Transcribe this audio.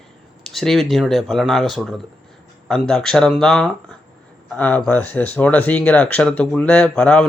ஸ்ரீவித்யனுடைய பலனாக சொல்கிறது. அந்த அக்ஷரம்தான் சோடசிங்கிற அக்ஷரத்துக்குள்ளே.